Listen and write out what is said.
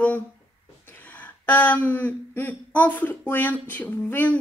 Bom, um frequente.